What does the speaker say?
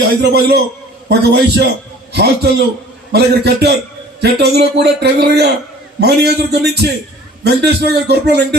హైదరాబాద్ లో ఒక వైశ్య హాస్టల్ మరి అక్కడ కట్టారు. అందులో కూడా ట్రెజరర్ గా మా నియోజకవర్గం నుంచి వెంకటేశ్వర గారు, కొరపల.